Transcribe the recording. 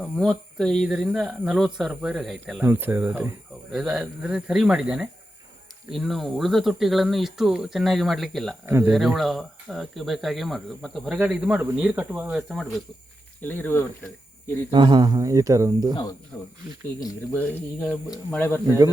35ರಿಂದ 40 ಸಾವಿರ ರೂಪಾಯಿವರೆಗೆ ಆಯ್ತಲ್ಲ. 40,000. ಹೌದು ಹೌದು, ಇದು ಅಂದರೆ ಸರಿ ಮಾಡಿದ್ದೇನೆ. ಇನ್ನು ಉಳಿದ ತೊಟ್ಟಿಗಳನ್ನು ಇಷ್ಟು ಚೆನ್ನಾಗಿ ಮಾಡಲಿಕ್ಕಿಲ್ಲ, ಅದು ಎರೆಹುಳಕ್ಕೆ ಬೇಕಾಗಿ ಮಾಡುದು. ಮತ್ತು ಹೊರಗಡೆ ಇದು ಮಾಡಬೇಕು, ನೀರು ಕಟ್ಟುವ ವ್ಯವಸ್ಥೆ ಮಾಡಬೇಕು, ಇಲ್ಲ ಇರುವೆ ಬರ್ತದೆ ಈ ರೀತಿ. ಹಾಂ ಹಾಂ ಹಾಂ ಈ ಥರ ಒಂದು. ಹೌದು ಹೌದು, ಈಗ ನೀರು ಈಗ ಮಳೆ ಬರ್ತದೆ.